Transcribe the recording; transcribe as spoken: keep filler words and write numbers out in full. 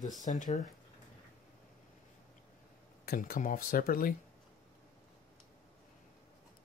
The center can come off separately.